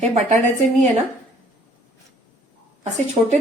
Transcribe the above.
हे बटाट्याचे मी आहे ना असे छोटे.